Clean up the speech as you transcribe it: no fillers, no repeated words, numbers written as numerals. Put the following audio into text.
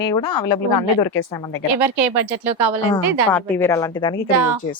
కూడా అవైలబుల్ గా అన్ని దొరికేస్తాయి మన దగ్గర. ఎవరికి ఏ బడ్జెట్ లో కావాలంటే దాన్ని పార్టీ వేర్ అలాంటి దానికి ఇక్కడ యూజ్.